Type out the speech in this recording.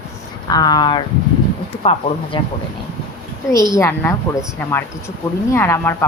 আর একটু পাঁপড় ভাজা করে নিই। তো এই রান্না করেছিলাম, আর কিছু করিনি। আর আমার।